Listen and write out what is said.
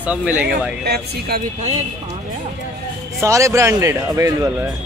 सब मिलेंगे भाई। पेप्सी का भी था, ये कहाँ गया? सारे ब्रांडेड अवेलेबल है।